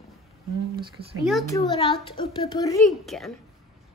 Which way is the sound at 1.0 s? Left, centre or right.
Right.